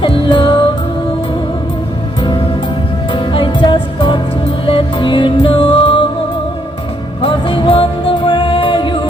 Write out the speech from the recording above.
Hello, I just got to let you know, 'cause I wonder where you.